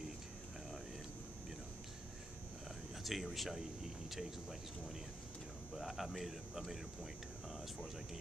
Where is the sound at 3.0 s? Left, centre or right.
Centre.